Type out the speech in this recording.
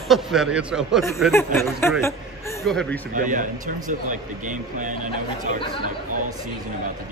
That answer I wasn't ready for. It was great. Go ahead, Reese. If you got more. In terms of like the game plan, I know we talked like all season about the